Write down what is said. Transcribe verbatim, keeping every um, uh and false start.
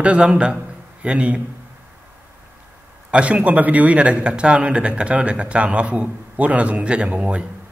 Poteza muda, yani assume kwamba video hii ina dakika tano, ina dakika tano, dakika tano, alafu wote wanazungumzia jambo moja.